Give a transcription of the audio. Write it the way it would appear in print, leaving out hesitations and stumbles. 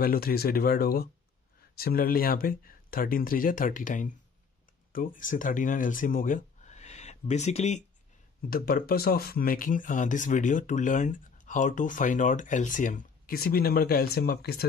Value 3 से divide होगा। Similarly यहाँ पे 13 3 जा 39, तो इससे 39 LCM हो गया। Basically the purpose of making this video to learn how to find out LCM। किसी भी नंबर का LCM आप किस तरह